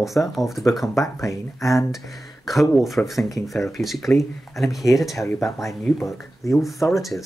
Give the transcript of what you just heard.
Author of the book on back pain and co-author of Thinking Therapeutically, and I'm here to tell you about my new book, The Authorities.